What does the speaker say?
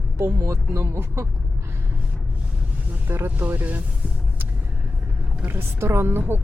По-модному на територію ресторанного.